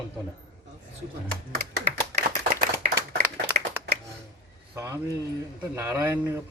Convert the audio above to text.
స్వామి అంటే నారాయణ.